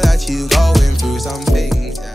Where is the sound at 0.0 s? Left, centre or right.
Centre.